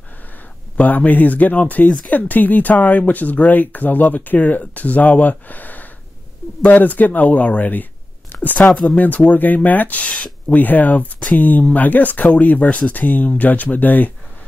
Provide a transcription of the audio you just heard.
But, I mean, he's getting TV time, which is great because I love Akira Tozawa. But it's getting old already. It's time for the men's War Game match. We have Team, I guess, Cody versus Team Judgment Day.